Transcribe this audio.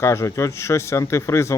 Кажуть, от щось антифризу.